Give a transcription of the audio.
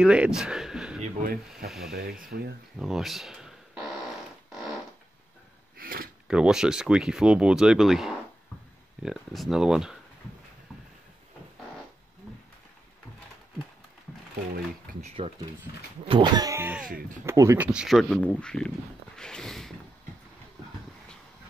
Lads. Yeah, boy. Couple of bags for you. Nice. Gotta watch those squeaky floorboards, eh, Billy? Yeah, there's another one. Poorly constructed woolshed. Poorly constructed woolshed.